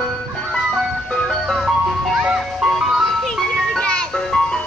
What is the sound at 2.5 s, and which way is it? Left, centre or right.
Music, centre.